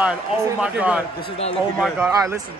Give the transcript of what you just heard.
Oh my God. This is not looking good. Oh my God. All right, listen.